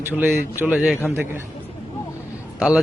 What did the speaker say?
চলে চলে যায় এখান থেকে। তালা।